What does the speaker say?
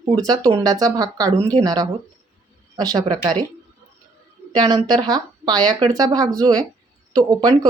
पुढचा तोंडाचा भाग काढून घेणार आहोत अशा प्रकारे. त्यानंतर हा पायाकडचा भाग जो आहे तो ओपन.